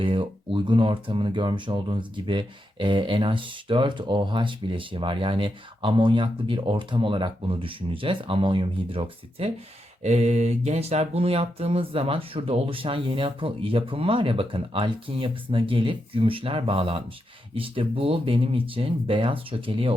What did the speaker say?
Uygun ortamını görmüş olduğunuz gibi NH4OH bileşiği var. Yani amonyaklı bir ortam olarak bunu düşüneceğiz. Amonyum hidroksiti. Gençler bunu yaptığımız zaman şurada oluşan yeni yapım var ya, bakın alkin yapısına gelip gümüşler bağlanmış. İşte bu benim için beyaz çökeliği.